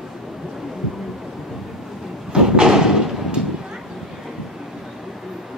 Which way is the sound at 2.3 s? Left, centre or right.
Right.